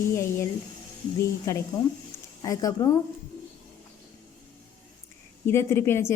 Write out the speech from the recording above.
VIL V கிடைக்கும். அதுக்கப்புறம் இதை திருப்பி என்ன?